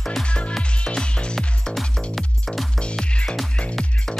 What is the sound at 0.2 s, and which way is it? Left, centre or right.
Music, left.